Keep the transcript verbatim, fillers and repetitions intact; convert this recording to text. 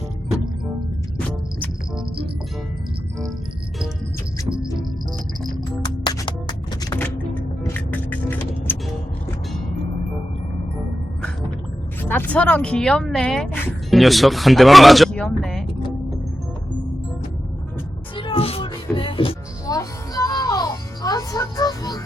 나처럼 귀엽네. 이 녀석 한 대만 맞아. 귀엽네. 싫어버리네. 왔어. 아, 잠깐만.